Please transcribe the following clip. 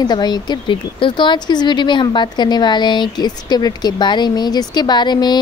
दवाइयों के रिव्यू। दोस्तों आज की इस वीडियो में हम बात करने वाले हैं कि इस टेबलेट के बारे में, जिसके बारे में।